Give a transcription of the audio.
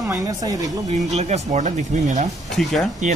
Minor सा ये देख लो, ग्रीन कलर का स्पॉट है, दिख भी नहीं रहा है। ठीक है। ये।